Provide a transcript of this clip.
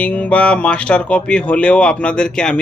কিংবা master copy হলেও আপনাদেরকে আমি।